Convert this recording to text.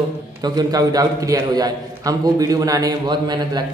क्योंकि उनका भी डाउट क्लियर हो जाए। हमको वीडियो बनाने में बहुत मेहनत लगती।